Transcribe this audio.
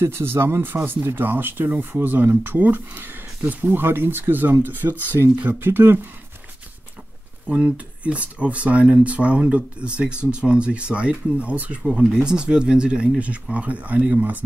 Zusammenfassende Darstellung vor seinem Tod. Das Buch hat insgesamt 14 Kapitel und ist auf seinen 226 Seiten ausgesprochen lesenswert, wenn Sie der englischen Sprache einigermaßen